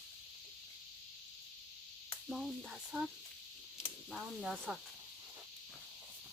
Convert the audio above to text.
45, 46.